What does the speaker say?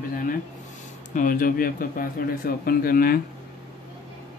पे जाना है और जो भी आपका पासवर्ड है उसे ओपन करना है।